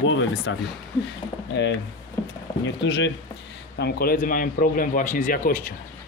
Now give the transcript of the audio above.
Głowę wystawił. Niektórzy tam koledzy mają problem właśnie z jakością.